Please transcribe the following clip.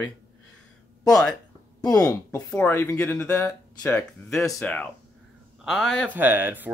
But, boom, before I even get into that, check this out. I have had for